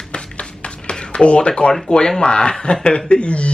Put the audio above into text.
โอ้โหแต่ก่อนกลัวยังหมา